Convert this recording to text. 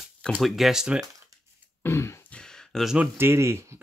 Complete guesstimate. Now, there's no dairy.